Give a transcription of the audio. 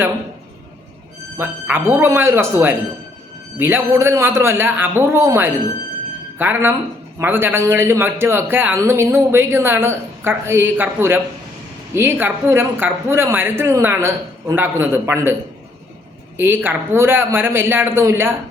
അപൂർവമായൊരു വസ്തുവായിരുന്നു. വില കൂടുതൽ മാത്രമല്ല, അപൂർവവുമായിരുന്നു. കാരണം മതചടങ്ങുകളിലും മറ്റുമൊക്കെ അന്നും ഇന്നും ഉപയോഗിക്കുന്നതാണ് ഈ കർപ്പൂരം. ഈ കർപ്പൂരം കർപ്പൂര മരത്തിൽ നിന്നാണ് ഉണ്ടാക്കുന്നത് പണ്ട്. ഈ കർപ്പൂര മരം എല്ലായിടത്തും ഇല്ല.